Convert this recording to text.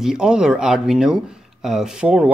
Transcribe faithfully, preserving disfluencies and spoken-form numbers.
The other Arduino uh, four.